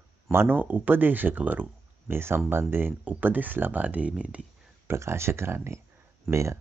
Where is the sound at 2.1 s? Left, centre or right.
Right.